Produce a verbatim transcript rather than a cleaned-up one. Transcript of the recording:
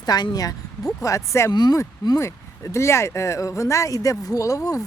Остання буква — це М. М. Для, е, вона йде в голову.